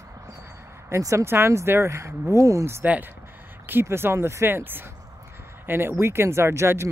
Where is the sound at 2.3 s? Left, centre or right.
Right.